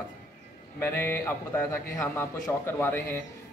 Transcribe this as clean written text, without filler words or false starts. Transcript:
मैंने आपको बताया था कि हम आपको शौक करवा रहे हैं।